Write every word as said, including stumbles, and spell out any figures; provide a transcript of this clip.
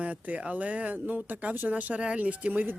Але, ну, така вже наша реальність, і ми від.